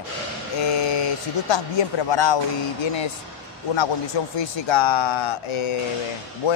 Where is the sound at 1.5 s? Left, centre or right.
Left.